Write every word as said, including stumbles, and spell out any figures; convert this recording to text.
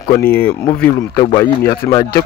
Ìkànnì Movie Room tẹwàá yìí ni a ti máa jẹ́.